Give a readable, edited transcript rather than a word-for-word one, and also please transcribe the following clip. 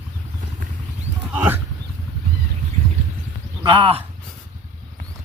આ.